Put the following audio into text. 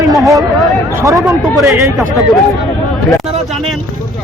মহল ষড়যন্ত্র করে এই কাজটা করেছে। আপনারা জানেন।